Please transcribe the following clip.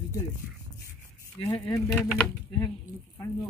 އެހެން ބޭބެ އެހެން ކަން.